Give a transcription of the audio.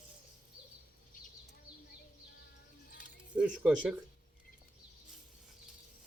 3 kaşık.